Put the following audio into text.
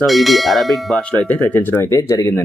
So ఇది Arabic భాషలో అయితే రచించడం అయితే జరిగిందండి.